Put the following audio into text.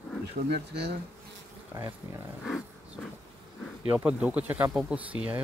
I shkon mirë të ka? Ka ecë mirë ajo. Super. Jo, po duket që ka popullsi ajo.